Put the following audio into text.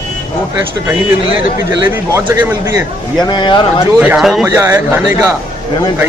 वो टेस्ट कहीं भी नहीं है, जबकि जलेबी बहुत जगह मिलती है। ये ना यार, जो यहाँ मजा है खाने का वो कहीं।